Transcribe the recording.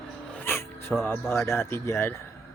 So abangan natin yan.